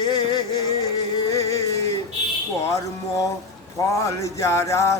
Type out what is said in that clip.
কর্ম ফল যারা।